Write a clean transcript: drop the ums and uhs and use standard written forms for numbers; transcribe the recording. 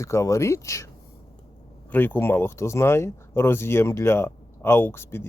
Цікава річ, про яку мало хто знає, роз'єм для AUX.